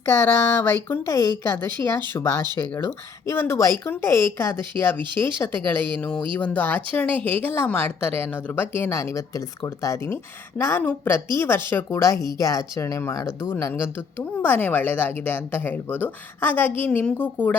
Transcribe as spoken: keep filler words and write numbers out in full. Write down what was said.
ನಮಸ್ಕಾರ. ವೈಕುಂಠ ಏಕಾದಶಿಯ ಶುಭಾಶಯಗಳು. ಈ ಒಂದು ವೈಕುಂಠ ಏಕಾದಶಿಯ ವಿಶೇಷತೆಗಳೇನು, ಈ ಒಂದು ಆಚರಣೆ ಹೇಗೆಲ್ಲ ಮಾಡ್ತಾರೆ ಅನ್ನೋದ್ರ ಬಗ್ಗೆ ನಾನಿವತ್ತು ತಿಳಿಸ್ಕೊಡ್ತಾ ಇದ್ದೀನಿ. ನಾನು ಪ್ರತಿ ವರ್ಷ ಕೂಡ ಹೀಗೆ ಆಚರಣೆ ಮಾಡೋದು ನನಗಂತೂ ತುಂಬಾ ಒಳ್ಳೆಯದಾಗಿದೆ ಅಂತ ಹೇಳ್ಬೋದು. ಹಾಗಾಗಿ ನಿಮಗೂ ಕೂಡ.